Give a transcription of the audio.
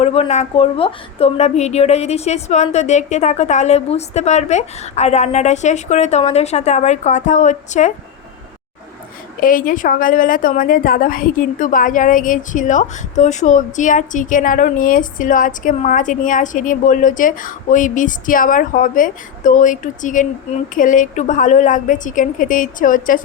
করব না করব। তোমরা ভিডিওটা যদি শেষ পর্যন্ত দেখতে থাকো তাহলে বুঝতে পারবে। আর রান্নাটা শেষ করে তোমাদের সাথে আবার কথা হচ্ছে। এই যে সকালবেলা তোমাদের দাদাভাই কিন্তু বাজারে গেছিলো, তো সবজি আর চিকেন আরও নিয়ে এসেছিলো। আজকে মাছ নিয়ে আসেনি, বললো যে ওই বৃষ্টি আবার হবে, তো একটু চিকেন খেলে একটু ভালো লাগবে, চিকেন খেতে ইচ্ছে হচ্ছে।